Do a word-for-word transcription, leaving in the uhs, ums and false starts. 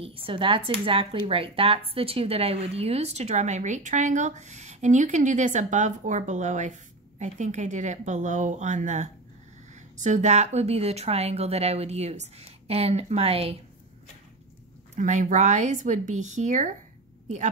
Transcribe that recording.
So that's exactly right. That's the two that I would use to draw my rate triangle. And you can do this above or below. I, I think I did it below on the, so that would be the triangle that I would use. And my, my rise would be here, the